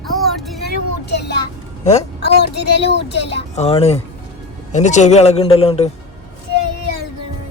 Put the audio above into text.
Original പൂച്ചയല്ല. ഏ? Original പൂച്ചയല്ല. ആണ്. എന്റെ ചെവി ഇളകുണ്ടല്ലോ. ഉണ്ട്. ശരി.